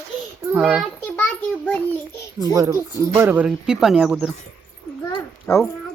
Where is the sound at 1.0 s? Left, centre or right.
Left.